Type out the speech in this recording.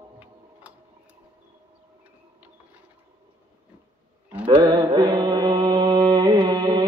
Nebi.